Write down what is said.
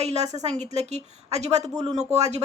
आईला असं सांगितलं की अजिबात बोलू नको, अजिबात.